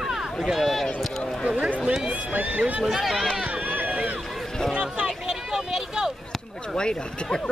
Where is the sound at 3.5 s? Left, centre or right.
Right.